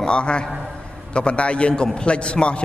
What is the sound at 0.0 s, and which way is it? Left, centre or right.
A man's voice, left.